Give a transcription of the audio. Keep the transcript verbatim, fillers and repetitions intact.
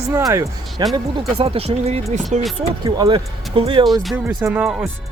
Знаю. Я не буду казати, що він рідний сто відсотків, але коли я ось дивлюся на ось.